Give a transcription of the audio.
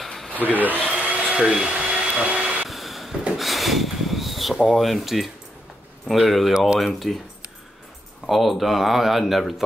Look at this. It's crazy. It's all empty. Literally all empty. All done. I never thought.